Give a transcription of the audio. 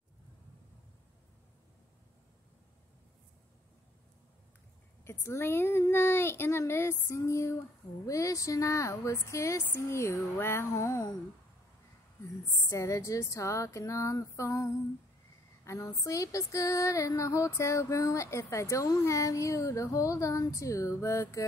It's late at night and I'm missing you, wishing I was kissing you at home instead of just talking on the phone. I don't sleep as good in the hotel room if I don't have you to hold on to, but girl.